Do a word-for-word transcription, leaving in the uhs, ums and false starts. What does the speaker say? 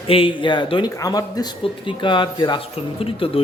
এই দৈনিক আমার দেশ পত্রিকার যে রাষ্ট্র নিপীড়িত।